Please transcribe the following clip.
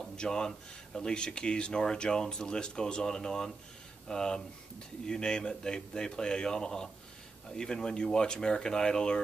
Elton John, Alicia Keys, Norah Jones, the list goes on and on. You name it, they play a Yamaha. Even when you watch American Idol or